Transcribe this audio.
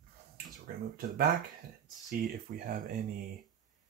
So we're going to move it to the back and see if we have any.